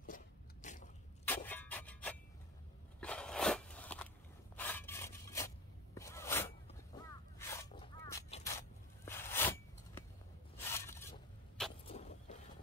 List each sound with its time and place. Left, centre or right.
0.0 s biting: left
1.2 s a sound: centre
3.0 s biting: centre
4.6 s rub: centre
5.9 s a sound: centre
11.9 s vehicle: left